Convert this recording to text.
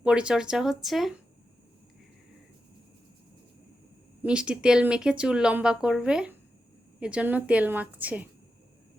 পরিচর্যা হচ্ছে। মিষ্টি তেল মেখে চুল লম্বা করবে, এজন্য তেল মাখছে।